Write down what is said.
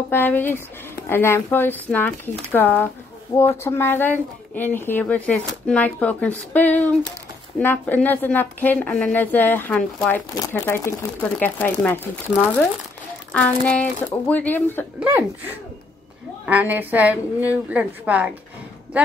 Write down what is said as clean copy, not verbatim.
Strawberries, and then for his snack he's got watermelon in here with his knife, fork and spoon, another napkin and another hand wipe because I think he's going to get very messy tomorrow. And there's William's lunch, and it's a new lunch bag.